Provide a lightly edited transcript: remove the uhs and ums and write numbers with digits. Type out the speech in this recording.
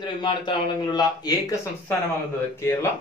വിമാനത്താവളങ്ങളുള്ള ഏക സംസ്ഥാനമാകുന്നത് കേരളം.